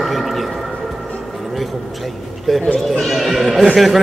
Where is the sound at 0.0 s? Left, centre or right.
Centre.